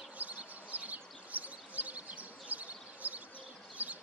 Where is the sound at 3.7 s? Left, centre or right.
Right.